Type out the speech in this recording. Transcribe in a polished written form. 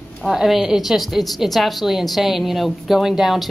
I mean, it's absolutely insane, you know, going down to